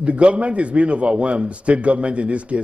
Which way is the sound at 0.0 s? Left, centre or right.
Right.